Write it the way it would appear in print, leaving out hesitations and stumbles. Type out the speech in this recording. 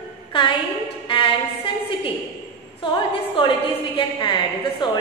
Kind and sensitive. So all these qualities we can add. The